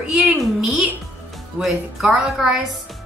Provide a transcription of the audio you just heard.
We're eating meat with garlic rice.